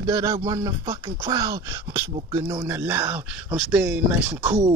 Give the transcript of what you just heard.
That I run the fucking crowd. I'm smoking on the loud. I'm staying nice and cool.